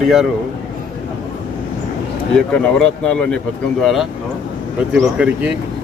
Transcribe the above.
గారు ఈ యొక్క నవరత్నాలు అనే పథకం ద్వారా ప్రతి ఒక్కరికి.